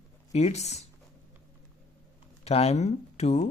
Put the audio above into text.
It's time to.